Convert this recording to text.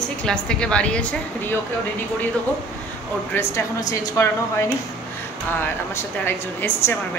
Class থেকে বাড়ি এসে রিওকেও রেডি করিয়ে দেবো, ওর ড্রেসটা এখনও চেঞ্জ করানো হয়নি। আর আমার সাথে আরেকজন এসছে আমার।